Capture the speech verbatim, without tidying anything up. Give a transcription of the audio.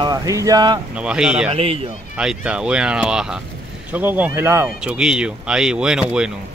Navajilla, Navajilla. Caramelillo. Ahí está, buena navaja. Choco congelado. Choquillo, ahí, bueno, bueno.